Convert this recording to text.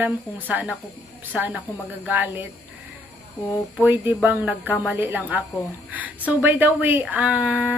Alam kung saan ako magagalit o pwede bang nagkamali lang ako. So by the way,